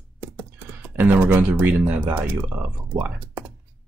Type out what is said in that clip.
And then we're going to read in that value of y.